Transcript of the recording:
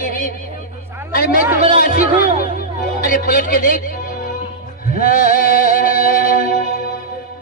अरे मैं तुम्हारा आशिक हूँ। अरे पलट के देख। हाँ।